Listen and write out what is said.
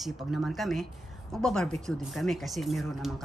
Sipag naman kami, magbabarbecue din kami kasi meron naman.